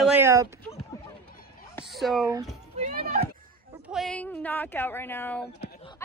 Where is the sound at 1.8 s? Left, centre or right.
Centre.